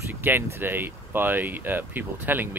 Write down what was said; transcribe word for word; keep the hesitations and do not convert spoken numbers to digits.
Again today by uh, people telling me.